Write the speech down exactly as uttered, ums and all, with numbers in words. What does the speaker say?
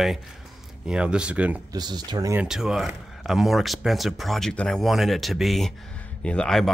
You know, this is going this is turning into a, a more expensive project than I wanted it to be. You know, the iBox.